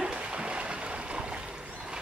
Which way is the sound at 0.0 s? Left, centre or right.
Centre.